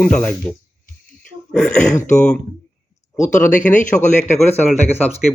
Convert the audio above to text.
কোনটা লাগবো? তো উত্তরটা দেখে নেই সকলে একটা করে চ্যানেলটাকে সাবস্ক্রাইব।